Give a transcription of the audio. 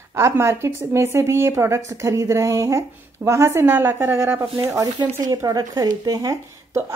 आप मार्केट में से भी ये प्रोडक्ट्स खरीद रहे हैं, वहां से ना लाकर अगर आप अपने ऑरिफ्लेम से ये प्रोडक्ट खरीदते हैं तो